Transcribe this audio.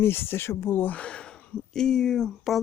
Місце, щоб було. І.